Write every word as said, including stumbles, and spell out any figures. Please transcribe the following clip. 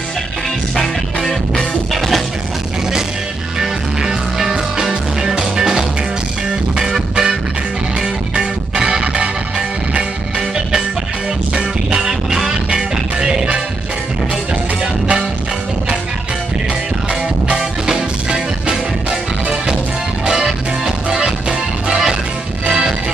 Ceniza ya no ve una preso. El me escuela consentida la gran carrera, los de estudiantes cruzando la carretera.